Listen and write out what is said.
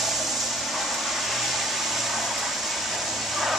(no speech)